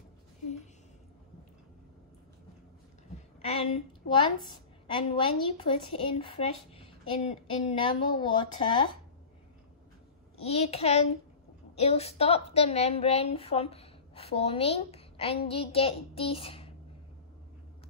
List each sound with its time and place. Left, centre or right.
4.1 s a woman's voice: centre
10.4 s a woman's voice: left